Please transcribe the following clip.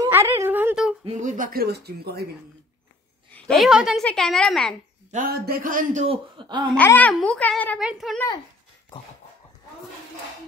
ଆରେ ରୁହନ୍ତୁ। ମୁଁ ବି ପାଖରେ ବସିଛି, ମୁଁ କହିବିନି। ଏଇ ହଉଛନ୍ତି ସେ କ୍ୟାମେରାମ୍ୟାନ। ଦେଖନ୍ତୁ। ଆରେ ମୁଁ କ୍ୟାମେରାମ୍ୟାନ ଥୋଡ଼ି ନା।